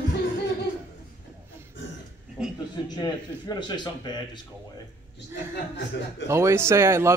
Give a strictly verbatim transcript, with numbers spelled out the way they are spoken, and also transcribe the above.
Well, this is your chance. If you're gonna say something bad, just go away. Always say I love.